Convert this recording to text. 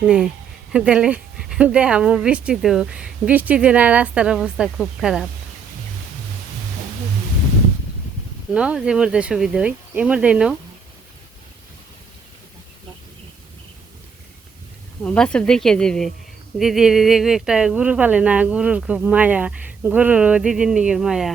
নে তাহলে দেখামু। বৃষ্টি তো, বৃষ্টিতে না রাস্তার অবস্থা খুব খারাপ। ন যে মধ্যে সুবিধা হই এর মধ্যে ন বাছুর দেখিয়ে যাবে। দিদির একটা গরু পালে না, গরুর খুব মায়া, গরুর দিদির নিগের মায়া।